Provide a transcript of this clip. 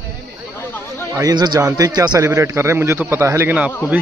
आइए इनसे जानते हैं क्या सेलिब्रेट कर रहे हैं। मुझे तो पता है लेकिन आपको भी।